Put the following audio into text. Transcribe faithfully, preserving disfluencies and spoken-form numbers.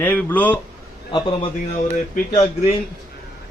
Navy blue, அப்புறம் பார்த்தீங்கன்னா ஒரு பீகாக் கிரீன்.